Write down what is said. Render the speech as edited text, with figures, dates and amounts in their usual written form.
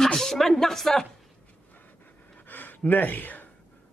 Hush, Manasseh! Nay.